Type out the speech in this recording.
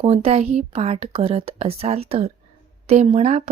कोणत्याही पाठ करत असाल तर ते.